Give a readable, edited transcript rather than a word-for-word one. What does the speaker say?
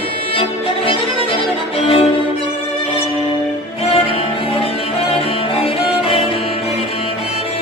(no speech)